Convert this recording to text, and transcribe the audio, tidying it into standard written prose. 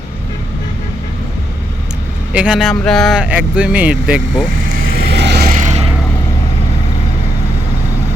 এখানে আমরা 1-2 মিনিট দেখব।